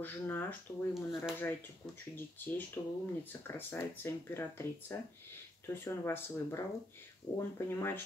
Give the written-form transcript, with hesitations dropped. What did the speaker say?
Жена, что вы ему нарожаете кучу детей, что вы умница, красавица, императрица. То есть он вас выбрал, он понимает,